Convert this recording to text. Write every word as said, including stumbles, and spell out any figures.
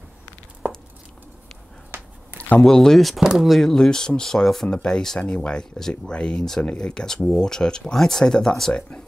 And we'll lose, probably lose some soil from the base anyway, as it rains and it, it gets watered. But I'd say that that's it.